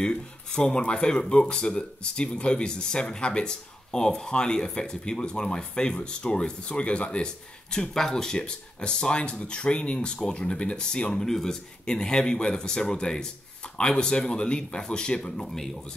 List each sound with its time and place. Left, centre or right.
0.0 s speech: left
7.7 s speech: centre
11.2 s speech: centre
15.4 s speech: centre